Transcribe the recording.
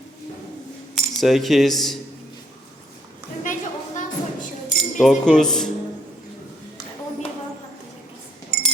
8 Bence ondan sonra bir şey olur. Çünkü 9 11 bana patlayacak.